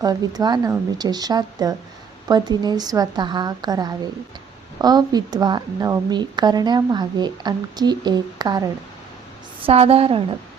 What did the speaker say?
अविधवा नवमीचे श्राद्ध पतीने स्वतः करावे. अविधवा नवमी करण्यामागे आणखी एक कारण. साधारण.